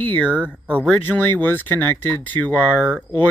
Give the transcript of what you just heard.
Here originally was connected to our oil.